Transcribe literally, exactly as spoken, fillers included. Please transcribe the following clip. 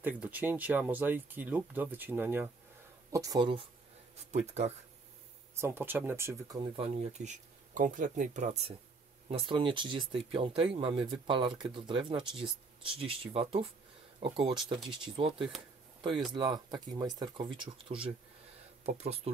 Do cięcia mozaiki lub do wycinania otworów w płytkach. Są potrzebne przy wykonywaniu jakiejś konkretnej pracy. Na stronie trzydziestej piątej mamy wypalarkę do drewna trzydzieści watów, około czterdzieści złotych. To jest dla takich majsterkowiczów, którzy po prostu